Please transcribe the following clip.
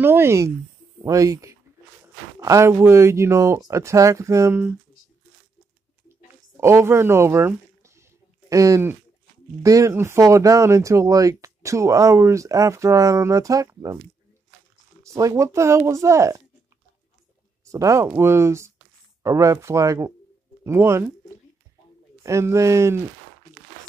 Annoying. Like, I would, attack them over and over, and they didn't fall down until like 2 hours after I attacked them. It's like, what the hell was that? So that was a red flag one. And then